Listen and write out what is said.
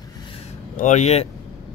और ये।